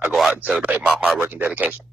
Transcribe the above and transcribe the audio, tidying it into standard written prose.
I go out and celebrate my hard work and dedication.